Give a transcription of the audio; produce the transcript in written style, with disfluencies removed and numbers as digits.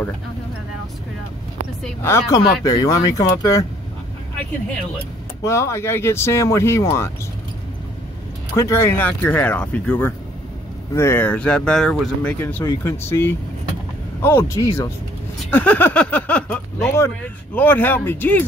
Oh, he'll have that all screwed up. But see, I'll come up there. You want me to come up there? I can handle it. Well, I gotta get Sam what he wants. Quit trying to knock your hat off, you goober. There, is that better? Was it making it so you couldn't see? Oh, Jesus. Lord help me, Jesus.